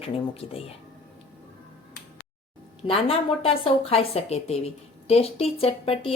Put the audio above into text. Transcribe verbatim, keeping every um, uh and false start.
ચટણી મૂકી દઈએ. નાના મોટા સૌ ખાઈ શકે તેવી ટેસ્ટી ચટપટી.